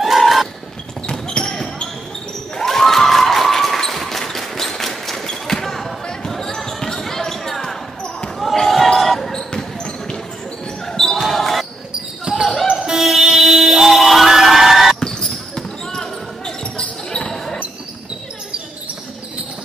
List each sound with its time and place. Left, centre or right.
0.0 s a sound: centre
1.0 s basketball bounce: centre
9.3 s basketball bounce: centre
10.9 s basketball bounce: centre
12.3 s basketball bounce: right
12.6 s music: centre
15.0 s basketball bounce: centre